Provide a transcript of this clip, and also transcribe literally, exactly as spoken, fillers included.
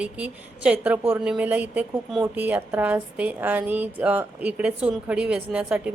की चैत्र पौर्णिमेला इथे खूप मोठी यात्रा असते आणि इकडे चुनखडी वेचण्यासाठी.